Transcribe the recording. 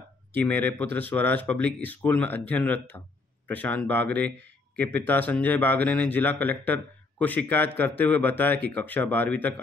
कि मेरे पुत्र स्वराज पब्लिक स्कूल में अध्ययनरत था। प्रशांत बागरे के पिता संजय बागरे ने जिला कलेक्टर को शिकायत करते हुए बताया कि कक्षा 12वीं तक।